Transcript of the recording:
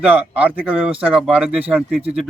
ఆర్థిక వ్యవస్థగా భారతదేశాన్ని తీర్చిదిద్ద.